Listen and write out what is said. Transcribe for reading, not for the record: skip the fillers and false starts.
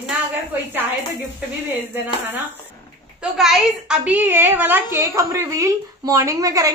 ना, अगर कोई चाहे तो गिफ्ट भी भेज देना, है ना। तो गाइज अभी ये वाला केक हम रिवील मॉर्निंग में करेंगे।